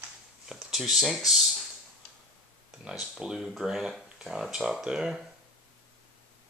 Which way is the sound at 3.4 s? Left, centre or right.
Centre.